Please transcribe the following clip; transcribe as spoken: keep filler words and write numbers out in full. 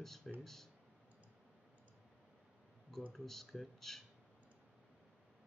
This face, go to sketch.